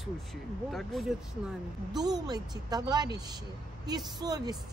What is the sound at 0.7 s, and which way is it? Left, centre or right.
Speech, centre.